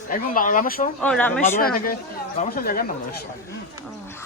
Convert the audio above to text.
একদম রামেশ্বরম। ও, রামেশ্বরম। মাদুরাই থেকে রামেশ্বরম জায়গার নাম রামেশ্বরম।